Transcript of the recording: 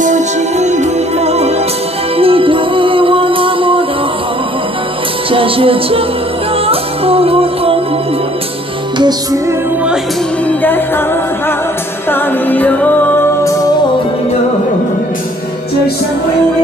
寂寞，你对我那么的好，这是真的不同。也许我应该好好把你拥有，就像。